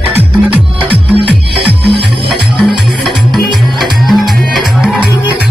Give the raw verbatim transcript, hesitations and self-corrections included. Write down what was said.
(no speech)